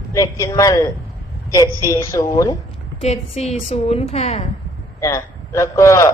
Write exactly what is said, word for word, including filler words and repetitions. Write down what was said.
เลขจินมั่นเจ็ดสี่ศูนย์ เจ็ดสี่ศูนย์ค่ะ จ้ะแล้วก็